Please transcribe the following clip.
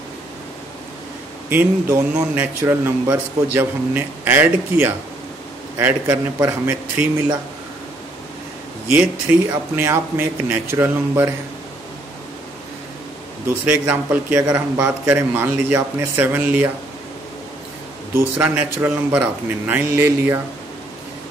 इन दोनों natural numbers को जब हमने ऐड किया, ऐड करने पर हमें 3 मिला। ये 3 अपने आप में एक नेचुरल नंबर है। दूसरे एग्जाम्पल की अगर हम बात करें, मान लीजिए आपने 7 लिया, दूसरा नेचुरल नंबर आपने 9 ले लिया।